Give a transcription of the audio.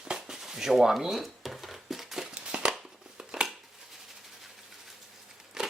ziołami.